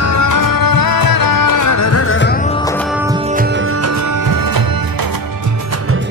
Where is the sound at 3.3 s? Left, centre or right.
Right.